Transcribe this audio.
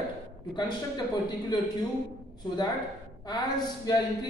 To construct a particular tube so that as we are increasing